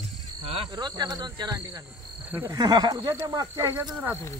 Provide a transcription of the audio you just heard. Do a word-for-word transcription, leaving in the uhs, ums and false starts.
रोज त्याला दोन चार अंडी घालू. तुझ्या त्या मागच्या ह्याच्यातच राहतो.